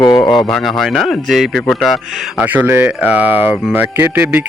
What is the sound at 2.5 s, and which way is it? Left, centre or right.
Speech, right.